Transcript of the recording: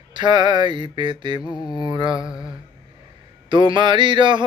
ঠাই পেতে মোরা। তোমারই।